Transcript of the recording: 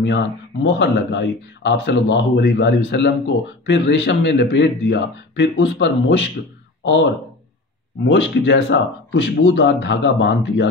दरमियान मोहर लगाई। आप सल्लल्लाहु अलैहि वसल्लम को फिर रेशम में लपेट दिया, फिर उस पर मुश्क और मुश्क जैसा खुशबूदार धागा बांध दिया।